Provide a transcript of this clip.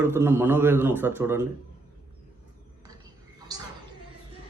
పడుతున్న మనోవేదన ఒకసారి చూడండి. నమస్కారం.